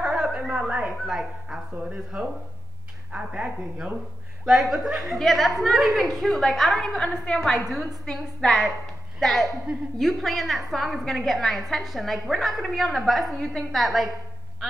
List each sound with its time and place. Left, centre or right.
0.0 s a sound: centre
1.0 s a woman's voice: centre
2.1 s a woman's voice: right
4.5 s a woman's voice: centre